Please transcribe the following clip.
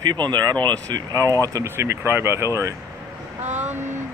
People in there, I don't want them to see me cry about Hillary.